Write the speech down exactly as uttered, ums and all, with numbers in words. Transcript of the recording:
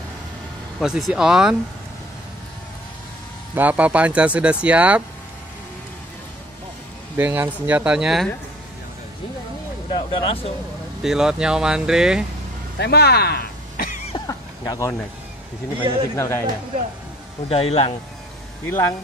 Posisi on. Bapak Panca sudah siap dengan senjatanya. Udah, udah langsung. Pilotnya Om Andre. Tembak. Nggak connect. Di sini banyak signal kayaknya. Udah hilang. Hilang.